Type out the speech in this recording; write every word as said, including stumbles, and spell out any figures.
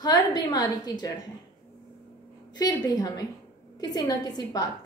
हर बीमारी की जड़ है, फिर भी हमें किसी न किसी बात।